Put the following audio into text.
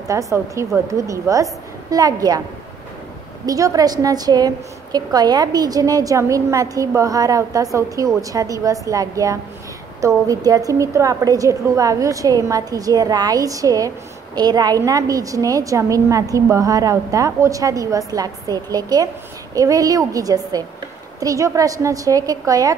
સૌથી વધુ દિવસ લાગ્યા. બીજો પ્રશ્ન છે કે કયા બીજને જમીનમાંથી બહાર આવતા સૌથી ઓછા દિવસ લાગ્યા? તો વિદ્યાર્થી મિત્રો, આપણે જેટલું વાવ્યું છે એમાંથી જે રાઈ છે એ રાઈના બીજને જમીનમાંથી બહાર આવતા ઓછા દિવસ લાગશે, એટલે કે એ વહેલી ઉગી જશે. ત્રીજો પ્રશ્ન છે કે કયા